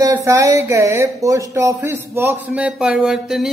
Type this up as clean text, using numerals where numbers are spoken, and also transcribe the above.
दर्शाए गए post office box में परिवर्तनीय।